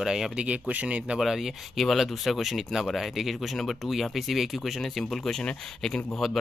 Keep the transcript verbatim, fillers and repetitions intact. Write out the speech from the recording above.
बड़ा है। यहाँ पे देखिए एक क्वेश्चन इतना बड़ा है, ये वाला दूसरा क्वेश्चन इतना बड़ा है। देखिए question number two, यहाँ पे सिर्फ एक ही क्वेश्चन है, सिंपल क्वेश्चन है, लेकिन बहुत बड़ा।